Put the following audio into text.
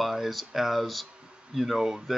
As, you know,